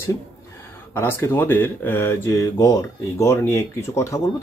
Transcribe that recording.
আর আজকে তোমাদের যে গড়, এই গড় নিয়ে কিছু কথা বলবো।